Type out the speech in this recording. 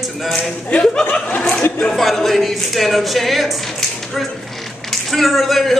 Tonight. Don't find a lady, stand no chance. Chris, sooner or later,